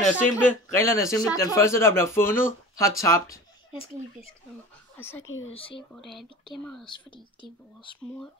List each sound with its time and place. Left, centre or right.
0.2 s speech: centre
5.2 s speech: left
5.5 s speech: centre
5.9 s speech: centre
6.9 s speech: centre